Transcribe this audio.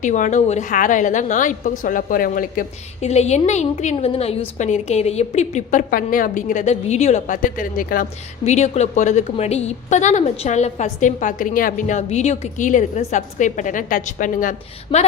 எஃபெக்டிவான ஒரு ஹேர் ஆயிலை தான் நான் இப்போ சொல்ல போகிறேன் உங்களுக்கு. இதில் என்ன இன்க்ரீடியன்ட் வந்து நான் யூஸ் பண்ணியிருக்கேன், இதை எப்படி ப்ரிப்பேர் பண்ணேன் அப்படிங்கிறத வீடியோவில் பார்த்து தெரிஞ்சுக்கலாம். வீடியோக்குள்ளே போகிறதுக்கு முன்னாடி இப்போ தான் நம்ம சேனலை ஃபஸ்ட் டைம் பார்க்குறீங்க அப்படின்னா வீடியோக்கு கீழே இருக்கிற சப்ஸ்கிரைப் பட்டனை டச் பண்ணுங்கள்.